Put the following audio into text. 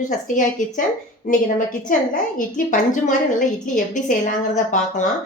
Sastika kitchen. இன்றைக்கி நம்ம கிச்சனில் இட்லி பஞ்சு மாதிரி நல்லா இட்லி எப்படி செய்யலாங்கிறத பார்க்கலாம்.